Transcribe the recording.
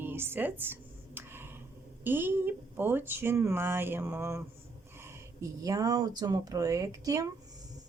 Місяць. І починаємо. Я у цьому проєкті.